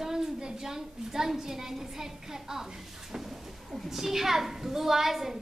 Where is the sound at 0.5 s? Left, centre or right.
Centre.